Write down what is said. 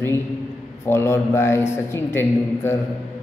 3, followed by Sachin Tendulkar.